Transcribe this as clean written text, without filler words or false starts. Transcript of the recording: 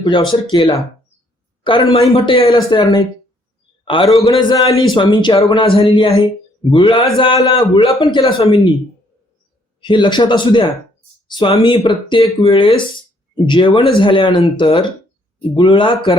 पूजावसर केला, कारण माहीम भट्ट यायलाच तयार नाहीत. आरोगण झाली, स्वामींची आरोगणा झालेली आहे. गुळा झाला, गुळा पण केला स्वामींनी. हे लक्षात असू द्या, स्वामी प्रत्येक वेळेस जेवण झाल्यानंतर गुळा.